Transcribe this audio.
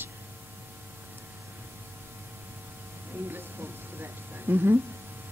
In response to that statement. Mm-hmm.